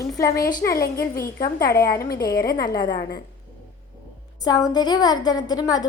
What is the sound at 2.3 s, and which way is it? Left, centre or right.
Speech, centre.